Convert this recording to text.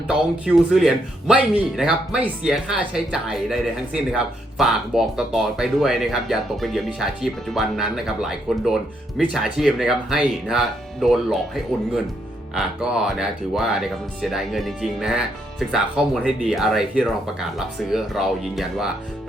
จองคิวซื้อเหรียญไม่มีนะครับไม่เสียค่าใช้จ่ายใดๆทั้งสิ้นนะครับ ฝากบอกต่อๆไปด้วยนะครับ อย่าตกเป็นเหยื่อมิจฉาชีพปัจจุบันนั้นนะครับ หลายคนโดนมิจฉาชีพนะครับให้นะฮะโดนหลอกให้โอนเงิน ก็นะถือว่านะครับเสียดายเงินจริงๆนะฮะศึกษาข้อมูลให้ดีอะไรที่เราประกาศรับซื้อเรายืนยันว่า